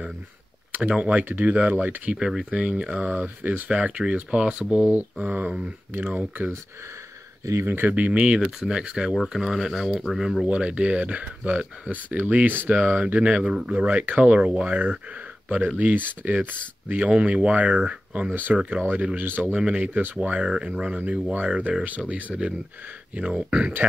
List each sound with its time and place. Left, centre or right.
0.8 s speech: centre
2.1 s speech: centre
7.6 s speech: right; by 9.1 s centre
9.1 s speech: centre
10.4 s speech: centre